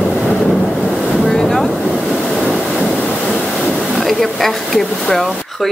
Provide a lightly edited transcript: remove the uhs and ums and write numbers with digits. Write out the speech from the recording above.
Hoor je dat? Ik heb echt kippenvel.